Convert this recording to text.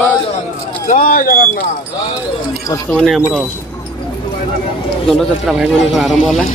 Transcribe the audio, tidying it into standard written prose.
ଜୟ ଜଗନ୍ନାଥ। ବର୍ତ୍ତମାନ ଆମର ଦଣ୍ଡଯାତ୍ରା ଭାଇମାନଙ୍କର ଆରମ୍ଭ ହେଲା।